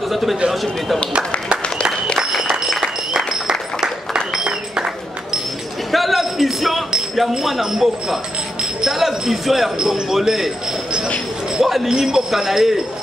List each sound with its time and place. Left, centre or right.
0.1 s speech: centre
3.4 s a sound: centre
5.9 s basketball bounce: centre
7.2 s speech: centre
11.5 s speech: centre
11.9 s speech: centre
12.3 s speech: centre